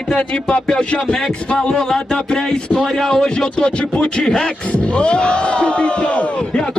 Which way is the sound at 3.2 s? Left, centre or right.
Left.